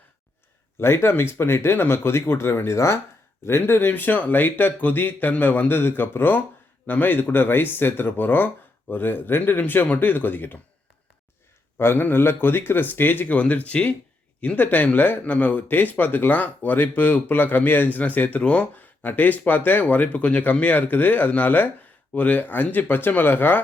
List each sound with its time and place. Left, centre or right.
0.8 s speech: left
3.4 s speech: left
11.9 s speech: left